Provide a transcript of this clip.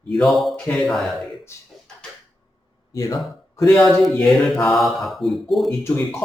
이렇게 가야 되겠지. 이해가? 그래야지 얘를 다 갖고 있고 이쪽이 커.